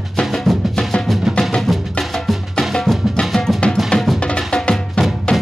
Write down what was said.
(no speech)